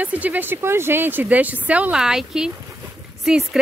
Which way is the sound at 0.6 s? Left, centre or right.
Right.